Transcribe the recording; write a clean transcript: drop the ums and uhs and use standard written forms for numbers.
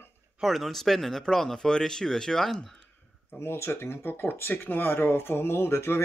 Har du noen spennende planer for 2021? Ja, målsettingen på kort sikt nå er å få Molde til å